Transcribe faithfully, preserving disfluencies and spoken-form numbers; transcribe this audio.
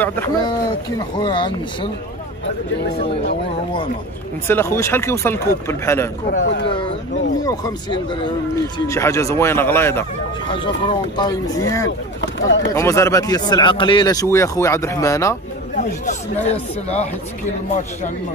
عبد الرحمن؟ آه كاين أخويا عند النسل والروامه. نسل أخويا شحال كيوصل ال couple بحال هكا؟ couple مية وخمسين درهم، ميتين. شي حاجة زوينة غليظة، شي حاجة grande taille مزيان. هما زربات لي السلعة قليله شوية أخويا عبد الرحمن. ما جبتش معايا السلعة حيت كاين الماتش تاع.